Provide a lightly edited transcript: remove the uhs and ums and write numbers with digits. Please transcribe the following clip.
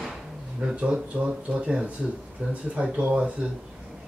那昨天有吃，可能吃太多还是。